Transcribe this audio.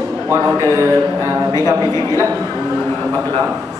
One of the mega PPV lah di Lembah Kelang.